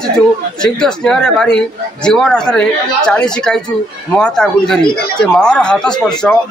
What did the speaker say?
ସିଦ୍ଧ ସ୍ନେହରେ ବାରି ଜୀବନ ରାସ୍ତାରେ ଚାଲି ଶିଖାଇଛୁ ମୋ ହାତ ଆଙ୍ଗୁଠି ଧରି। ସେ ମାଆର ହାତ ସ୍ପର୍ଶ।